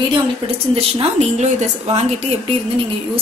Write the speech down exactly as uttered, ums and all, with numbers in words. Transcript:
Video உங்களுக்கு பிடிச்சிருந்துச்சுன்னா நீங்களும் இதை வாங்கிட்டு எப்படி இருந்து நீங்கள் யூஸ்.